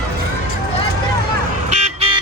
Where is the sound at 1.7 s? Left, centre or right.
Right.